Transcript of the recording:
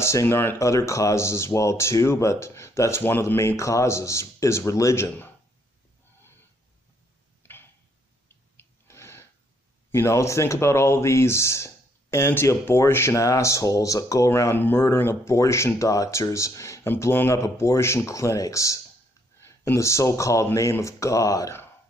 Saying there aren't other causes as well too, but that's one of the main causes, is religion. You know, think about all these anti-abortion assholes that go around murdering abortion doctors and blowing up abortion clinics in the so-called name of God.